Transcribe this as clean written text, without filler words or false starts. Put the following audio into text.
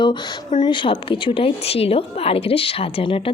মানে সব কিছুটাই ছিল। আর এখানে সাজানোটা।